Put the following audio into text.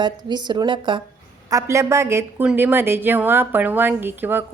विसरू नका. आपल्या बागेत कुंडीमध्ये जेव्हा आपण वांगी किंवा